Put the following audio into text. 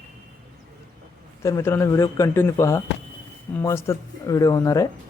तर मित्रांनो, video continue पहा, मस्त व्हिडिओ होणार आहे.